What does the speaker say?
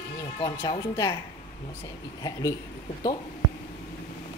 Nhưng mà con cháu chúng ta nó sẽ bị hệ lụy không tốt.